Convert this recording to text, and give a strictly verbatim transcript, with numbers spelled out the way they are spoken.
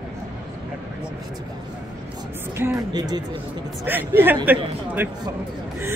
Scan. It did. I think it's Yeah, the, the code.